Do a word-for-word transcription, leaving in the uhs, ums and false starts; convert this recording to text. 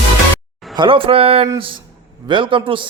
Hello friends, welcome to.